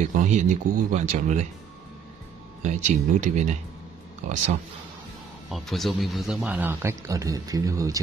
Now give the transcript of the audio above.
Có hiện như cũ, các bạn chọn vào đây. Đấy, chỉnh nút thì bên này. Đó, xong. Vừa rồi mình vừa dẫn bạn là cách ẩn hiện phím điều hướng.